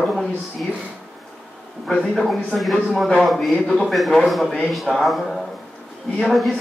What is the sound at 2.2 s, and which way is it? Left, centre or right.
A man's voice, centre.